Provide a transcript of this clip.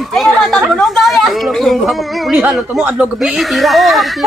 Ayaw na, tarbunugaw ya. Pulihan lang to mo adlaw gabi tira.